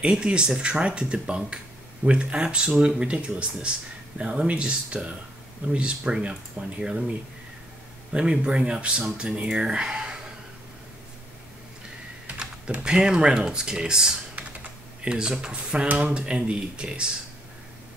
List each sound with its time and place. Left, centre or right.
0.0 s speech: centre
8.1 s speech: right
12.3 s speech: right